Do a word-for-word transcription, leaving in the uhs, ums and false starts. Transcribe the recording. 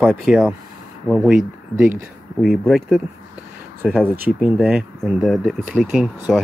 Pipe here, when we digged, we breaked it, so it has a chip in there and uh, it's leaking. So I